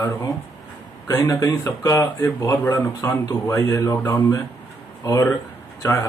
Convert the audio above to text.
हो, कहीं ना कहीं सबका एक बहुत बड़ा नुकसान तो हुआ ही है लॉकडाउन में, और चाहे।